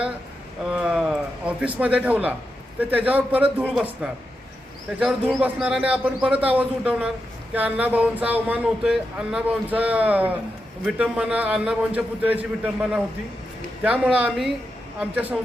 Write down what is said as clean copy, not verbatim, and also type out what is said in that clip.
ऑफिसमध्ये ठेवला तर त्याच्यावर परत धूळ बसणार, त्याच्यावर धूळ बसणार आणि आपण परत आवाज उठवणार की अण्णाभाऊंचा अवमान होतोय, अण्णाभाऊंचा विटंबना, अण्णाभाऊंच्या पुतळ्याची विटंबना होती. त्यामुळं आम्ही आमच्या.